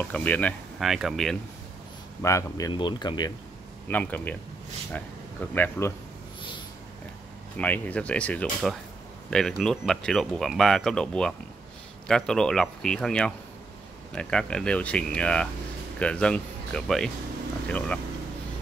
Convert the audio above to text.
Một cảm biến này, hai cảm biến, ba cảm biến, bốn cảm biến, 5 cảm biến. Đấy, cực đẹp luôn. Máy thì rất dễ sử dụng thôi. Đây là nút bật chế độ bù ẩm 3 cấp độ bù ẩm, các tốc độ lọc khí khác nhau. Đấy, các cái điều chỉnh cửa dâng, cửa vẫy, chế độ lọc.